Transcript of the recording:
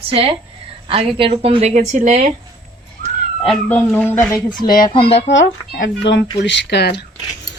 আগে কিরকম দেখেছিলে, একদম নোংরা দেখেছিলে, এখন দেখো একদম পরিষ্কার।